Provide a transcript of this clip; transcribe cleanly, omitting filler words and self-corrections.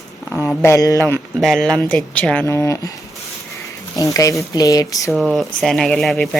బెల్లం తెచ్చాను. ఇంకా ఇవి ప్లేట్స్, శనగలు అవి.